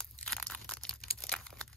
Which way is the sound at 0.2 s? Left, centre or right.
Centre.